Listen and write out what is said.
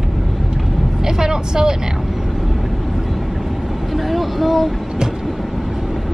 If I don't sell it now. And I don't know.